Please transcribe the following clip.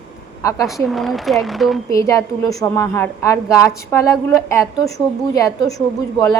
আকাশে মনে হচ্ছে একদম পেঁজা তুলো সমাহার। আর গাছপালাগুলো এত সবুজ, এত সবুজ বলা।